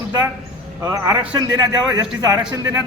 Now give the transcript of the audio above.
सुद्धा आरक्षण देण्यात यावं, STचं आरक्षण देण्यात.